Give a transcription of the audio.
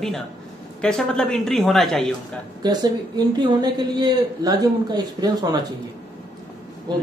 ना, कैसे मतलब एंट्री होना चाहिए उनका? कैसे भी एंट्री होने के लिए लाजिम उनका एक्सपीरियंस होना चाहिए। वो।